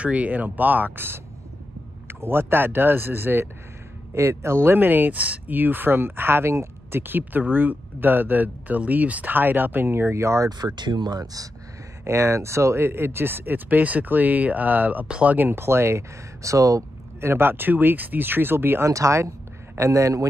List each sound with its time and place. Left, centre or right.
0.0 s speech: right
4.1 s speech: right
12.0 s speech: right
15.0 s speech: centre
15.3 s speech: right
16.4 s speech: right
17.2 s speech: right
18.9 s speech: right